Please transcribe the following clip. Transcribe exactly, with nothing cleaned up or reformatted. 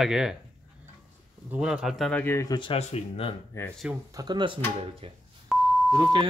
누구나 간단하게 교체할 수 있는, 예, 지금 다 끝났습니다. 이렇게 이렇게.